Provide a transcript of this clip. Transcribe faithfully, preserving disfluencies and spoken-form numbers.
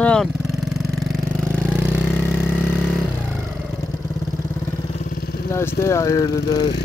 Around. Pretty nice day out here today.